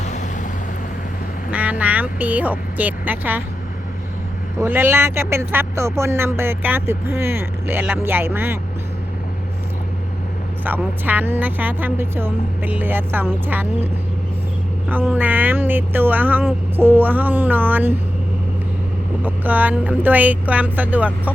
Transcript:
นาน้ำปี 67 นะคะ หัวเรือลากก็เป็นซับโตพ่น number 95 เรือลำใหญ่มาก สองชั้นนะคะท่านผู้ชมเป็นเรือสองชั้น ห้องน้ำในตัวห้องครัวห้องนอน อุปกรณ์อำนวยความสะดวกครบ